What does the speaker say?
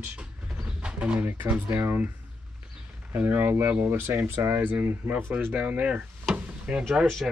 And then it comes down, and they're all level, the same size, and mufflers down there. And drive shaft.